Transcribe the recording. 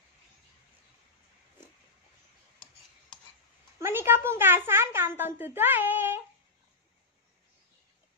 Menika pungkasan kanton dudohe.